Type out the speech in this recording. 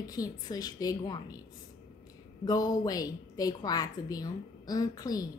Can't touch their garments. Go away, they cried to them. Unclean,